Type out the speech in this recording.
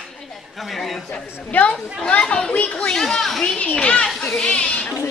Come here, you. Don't let a weakling beat you.